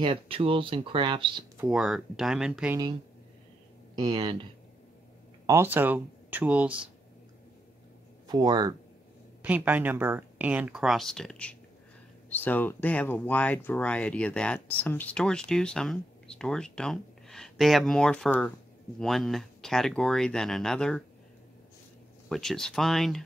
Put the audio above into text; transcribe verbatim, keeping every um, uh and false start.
Have tools and crafts for diamond painting and also tools for paint by number and cross stitch. So they have a wide variety of that. Some stores do, some stores don't. They have more for one category than another, which is fine.